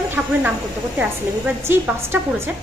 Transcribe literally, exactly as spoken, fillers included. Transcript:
ঠাকুরের নাম করতে করতে আসছিলাম। এবার যেই বাসটা পড়েছে।